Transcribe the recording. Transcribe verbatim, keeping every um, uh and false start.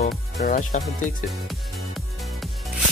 Niraj Falcon takes it.